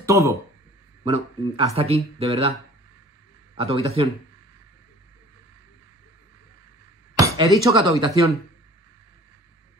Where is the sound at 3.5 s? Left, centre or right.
Centre.